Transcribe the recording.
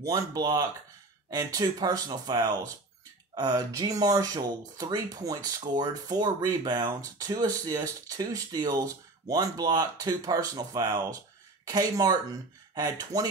1 block, and 2 personal fouls. G. Marshall, 3 points scored, 4 rebounds, 2 assists, 2 steals, 1 block, 2 personal fouls. K. Martin had 20